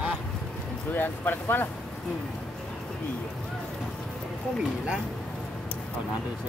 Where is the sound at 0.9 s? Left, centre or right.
Left.